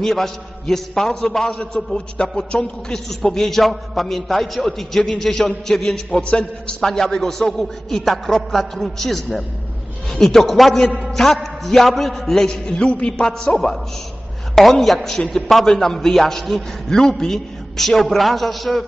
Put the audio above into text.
Ponieważ jest bardzo ważne, co na początku Chrystus powiedział, pamiętajcie o tych 99% wspaniałego soku i ta kropla trucizny. I dokładnie tak diabeł lubi pracować. On, jak święty Paweł nam wyjaśni, lubi, przeobraża się.